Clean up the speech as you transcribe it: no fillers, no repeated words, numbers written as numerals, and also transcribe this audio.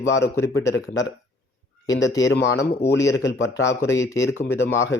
இவ்வாறு குறிப்பிட்டிருக்கின்றனர். இந்த தீர்மானம் ஊழியர்கள் பற்றாக்குறையை தீர்க்கும் விதமாக.